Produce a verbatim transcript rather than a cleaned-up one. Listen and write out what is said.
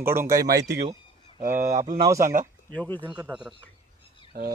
कडून काही माहिती घेऊ. अ, आपलं नाव सांगा. योगेश दिनकर धात्रक.